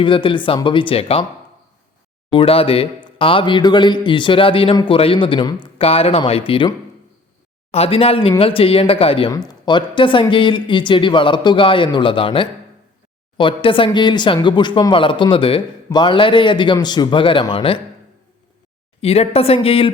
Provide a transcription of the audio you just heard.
ജീവിതത്തിൽ സംഭവിച്ചേക്കാം. കൂടാതെ ആ വീടുകളിൽ ഈശ്വരാധീനം കുറയുന്നതിനും കാരണമായി തീരും. അതിനാൽ നിങ്ങൾ ചെയ്യേണ്ട കാര്യം ഒറ്റ സംഖ്യയിൽ ഈ ചെടി വളർത്തുക എന്നുള്ളതാണ്. ഒറ്റ സംഖ്യയിൽ ശംഖുപുഷ്പം വളർത്തുന്നത് വളരെയധികം ശുഭകരമാണ്. ഇരട്ട സംഖ്യയിൽ